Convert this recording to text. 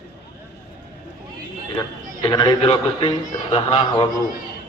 ಈಗ ನಡೆಯುತ್ತಿರುವ ಕುಸ್ತಿ ಸಹನಾ ಹಾಗೂ.